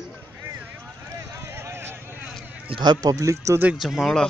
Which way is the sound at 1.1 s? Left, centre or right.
Right.